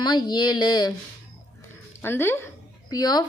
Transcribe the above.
7 வந்து P of.